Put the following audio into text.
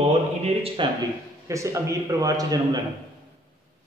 Born in a rich family, کسے امیر پریوار چ جنم لینا۔